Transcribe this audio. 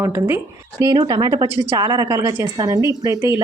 ఉంటుంది. నేను టమాటా పచ్చడి చాలా రకాలుగా చేస్తానండి. ఇప్పుడైతే ఇలా.